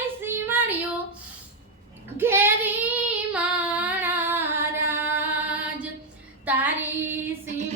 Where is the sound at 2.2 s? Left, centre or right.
Centre.